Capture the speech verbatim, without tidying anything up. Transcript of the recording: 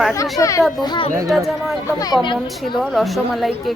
পাটিসাপটা দুধ পুলিটা যেন একদম কমন ছিল, রসমালাই কেক।